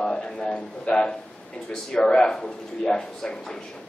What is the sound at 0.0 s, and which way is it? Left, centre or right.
A man's voice, centre.